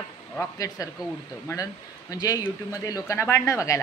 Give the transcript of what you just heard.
रॉकेटसारखं उडतं. म्हणून म्हणजे यूट्यूबमध्ये लोकांना भांडणं बघायला.